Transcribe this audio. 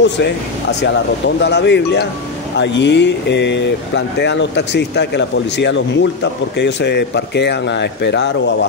Hacia la Rotonda de la Biblia. Allí plantean los taxistas que la policía los multa porque ellos se parquean a esperar o a bajar.